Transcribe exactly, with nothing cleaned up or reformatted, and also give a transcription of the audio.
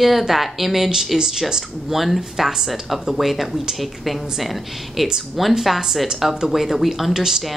That image is just one facet of the way that we take things in. It's one facet of the way that we understand.